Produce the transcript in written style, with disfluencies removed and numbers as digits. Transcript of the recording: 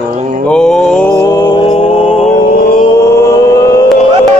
Oh.